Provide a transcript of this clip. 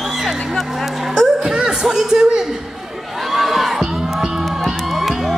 Ooh, Cass, what are you doing?